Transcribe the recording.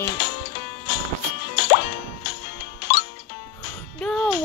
No!